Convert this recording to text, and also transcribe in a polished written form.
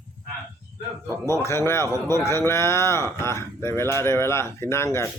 6 โมงครึ่งแล้ว 6 โมงครึ่งแล้ว อ่ะ ได้เวลา ได้เวลา พี่นางก็